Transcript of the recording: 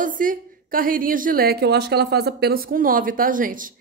12 carreirinhas de leque. Eu acho que ela faz apenas com 9, tá, gente?